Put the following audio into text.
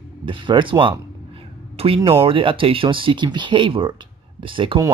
The first one, to ignore the attention-seeking behavior. The second